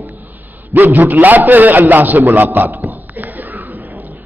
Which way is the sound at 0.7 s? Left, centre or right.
Right.